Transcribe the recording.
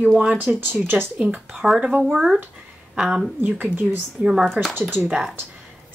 You wanted to just ink part of a word, you could use your markers to do that.